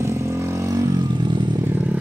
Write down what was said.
(no speech)